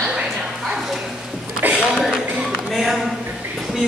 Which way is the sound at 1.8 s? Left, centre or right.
Centre.